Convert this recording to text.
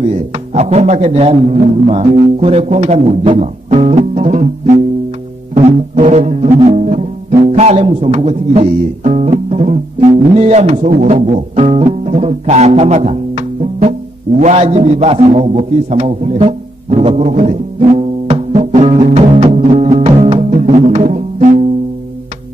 Ye a ko n makɛ de y'a ninnu ma kore ko n ka n'o d'i ma. K'ale muso npogotigi de ye. N'i ya muso woro bɔ k'a kama ta, wajibi i b'a samaw bɔ k'i samaw filɛ dugakoro ko de.